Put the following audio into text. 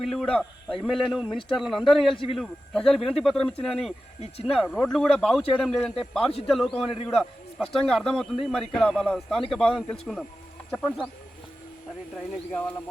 వీళ్ళు కూడా ఎమ్మెల్యేను, మినిస్టర్లను అందరినీ కలిసి వీళ్ళు ప్రజలు వినతి పత్రం ఇచ్చినా ఈ చిన్న రోడ్లు కూడా బాగు చేయడం లేదంటే పారిశుద్ధ్య లోపం అనేది కూడా స్పష్టంగా అర్థమవుతుంది. మరి ఇక్కడ వాళ్ళ స్థానిక బాధను తెలుసుకుందాం. చెప్పండి సార్. మరి డ్రైనేజ్ కావాలా?